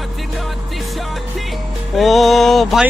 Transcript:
ओ भाई।